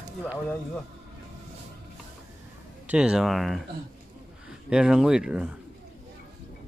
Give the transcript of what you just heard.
100块钱一个。这是什么玩意儿？连生贵子。